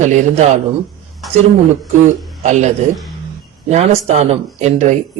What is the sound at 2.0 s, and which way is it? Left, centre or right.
A man's voice, right.